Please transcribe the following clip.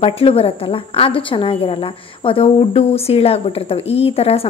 ಬಟ್ಲು ಬರುತ್ತಲ್ಲ, ಅದು ಚೆನ್ನಾಗಿರಲ್ಲ, ಅಥವಾ ವುಡ್ಡು ಸೀಳಾಗ್ಬಿಟ್ಟಿರ್ತವೆ. ಈ ಥರ.